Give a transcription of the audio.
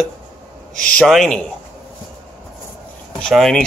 Shiny. Shiny,